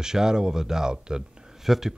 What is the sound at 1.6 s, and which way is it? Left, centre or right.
Speech, centre.